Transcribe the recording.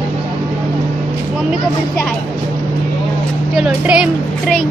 Mummy को फिर से आए. चलो, ट्रेन ट्रेन.